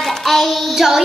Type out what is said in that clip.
A Dolly.